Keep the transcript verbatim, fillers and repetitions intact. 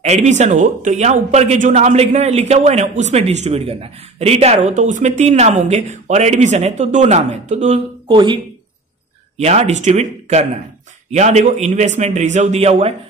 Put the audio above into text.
Admission हो तो यहाँ ऊपर के जो नाम लिखना है लिखा हुआ है ना उसमें डिस्ट्रीब्यूट करना है। रिटायर हो तो उसमें तीन नाम होंगे और एडमिशन है तो दो नाम है, तो दो को ही यहाँ डिस्ट्रीब्यूट करना है। यहाँ देखो इन्वेस्टमेंट रिजर्व दिया हुआ है।